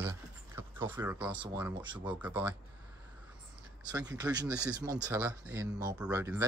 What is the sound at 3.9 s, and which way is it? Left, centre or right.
Speech, centre.